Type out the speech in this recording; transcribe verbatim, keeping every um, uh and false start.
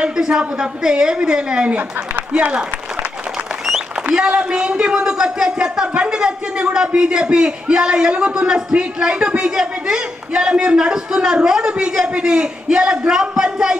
Belt shop తప్పితే ఏమి తేలే ఆయన. ఇవాళ ఇవాళ మీ ఇంటి ముందుకు వచ్చే చెత్త బండి తెచ్చింది కూడా బీజేపీ. ఇవాళ ఎలుగుతున్న స్ట్రీట్ లైట్ బీజేపీది, ఇవాళ మీరు నడుస్తున్న రోడ్డు బీజేపీది, ఇవాళ గ్రామ పంచాయతీ.